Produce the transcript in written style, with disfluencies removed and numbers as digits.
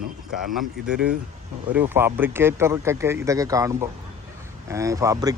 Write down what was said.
കാരണം ഇതൊരു ഫാബ്രിക്കേറ്റർക്കൊക്കെ ഇതൊക്കെ കാണുമ്പോൾ.